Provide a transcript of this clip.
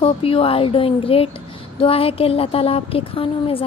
Hope you all doing great. दुआ है कि अल्लाह ताला आपके खानों में।